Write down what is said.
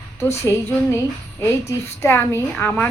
তো সেই জন্যেই এই টিপসটা আমি আমার।